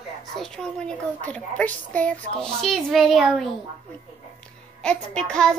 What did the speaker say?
Stay strong when you go to the first day of school. She's videoing. It's because